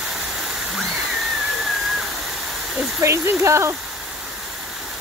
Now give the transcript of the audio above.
It's freezing cold.